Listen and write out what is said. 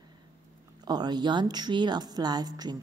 Or a yarn tree of life dream.